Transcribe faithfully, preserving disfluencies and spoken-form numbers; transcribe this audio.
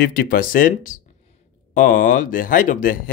fifty percent, or the height of the